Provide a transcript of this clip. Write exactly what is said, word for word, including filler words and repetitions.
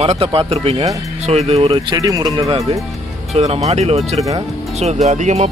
மரத்தை பார்த்துருப்பீங்க. ஸோ இது ஒரு செடி முருங்கை தான் அது. ஸோ இதை நான் மாடியில் வச்சுருக்கேன். ஸோ இது அதிகமாக.